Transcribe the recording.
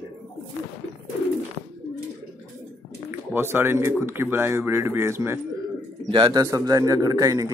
बहुत सारे इनकी खुद की बनाई हुई ब्रीड भी है इसमें। ज़्यादातर सब्जा इनका घर का ही निकला।